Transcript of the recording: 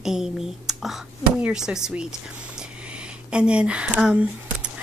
Amy. Oh, Amy, you're so sweet. And then